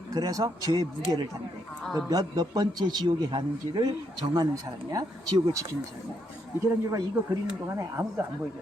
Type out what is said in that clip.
그래서 죄의 무게를 단대. 몇 번째 지옥에 가는지를 정하는 사람이야. 지옥을 지키는 사람이야. 미켈란젤로가 이거 그리는 동안에 아무도 안 보이게.